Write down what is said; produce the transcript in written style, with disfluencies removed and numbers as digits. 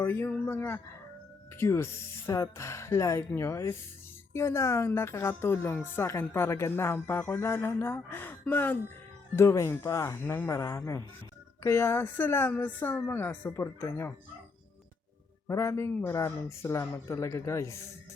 Yung mga views at like nyo is yun ang nakakatulong sa akin para ganahan pa ako, lalo na mag-drawing pa ng marami. Kaya salamat sa mga suporta nyo. Maraming maraming salamat talaga, guys.